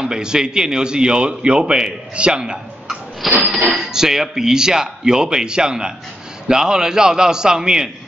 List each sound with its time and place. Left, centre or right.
0.0 s a man's voice: centre